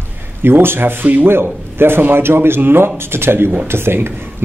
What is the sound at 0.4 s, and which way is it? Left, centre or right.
Speech, right.